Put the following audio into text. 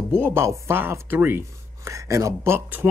The boy about 5'3" and a buck 20.